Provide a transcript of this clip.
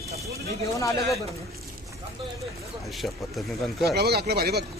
मी घेऊन आलो बरं. शपथ निदान कर. बघ, आकडा भारी बघ.